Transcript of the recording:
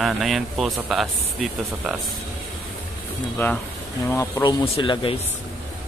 Ayan po sa taas, dito sa taas. Diba? May mga promo sila, guys.